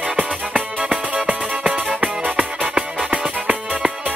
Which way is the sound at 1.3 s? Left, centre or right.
Right.